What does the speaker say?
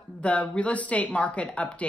The real estate market update.